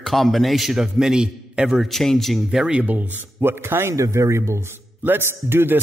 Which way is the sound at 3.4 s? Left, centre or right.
Right.